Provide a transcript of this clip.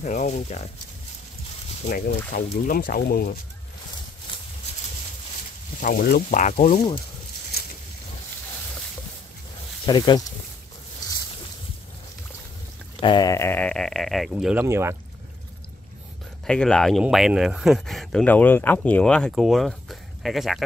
Thằng ôn trời. Cái này cái sâu dữ lắm, sâu mương rồi. Sâu mình lúng bà có lúng rồi. Sao đi cưng? Ê, cũng dữ lắm nha bạn. Thấy cái lợi nhũng ben nè. Tưởng đâu nó ốc nhiều quá hay cua đó, hay cái sặc.